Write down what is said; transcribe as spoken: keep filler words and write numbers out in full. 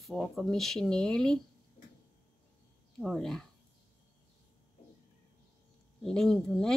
Foco, eu mexi nele. Olha. Lindo, né?